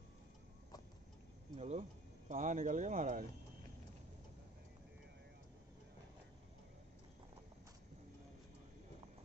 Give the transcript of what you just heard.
Hello, कहाँ निकल गए महाराज?